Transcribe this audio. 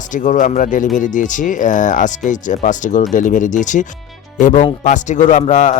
5টি গরু আমরা ডেলিভারি দিয়েছি, আজকেই 5টি গরু ডেলিভারি দিয়েছি এবং 5টি গরু আমরা